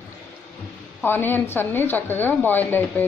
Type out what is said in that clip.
Onions అన్నీ చక్కగా boil అయిపోయాయి.